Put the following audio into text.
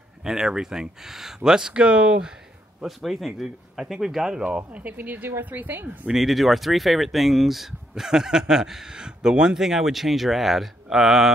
And everything. Let's go. What do you think? I think we've got it all. I think we need to do our three things. We need to do our three favorite things. The one thing I would change or add.